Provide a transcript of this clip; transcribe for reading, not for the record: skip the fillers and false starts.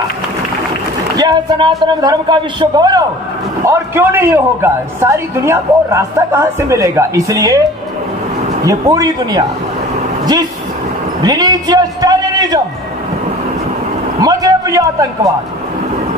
यह सनातन धर्म का विश्व गौरव, और क्यों नहीं होगा? सारी दुनिया को रास्ता कहां से मिलेगा? इसलिए ये पूरी दुनिया जिस रिलीजियस टेररिज्म, मजहबी आतंकवाद।